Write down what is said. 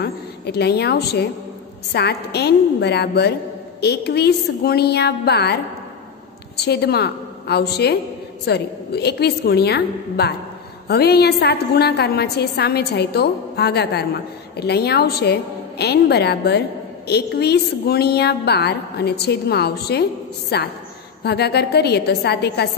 એટલે અહીંયા આવશે 7n બરાબર 21 ગુણ્યા 12 છેદમાં આવશે, સોરી, 21 ગુણ્યા 12. હવે અહીંયા 7 ગુણાકારમાં છે, સામે જાય તો ભાગાકારમાં, એટલે અહીંયા આવશે એન બરાબર 21 ગુણ્યા 12 અને છેદમાં આવશે 7. ભાગાકાર કરીએ તો 7 એકા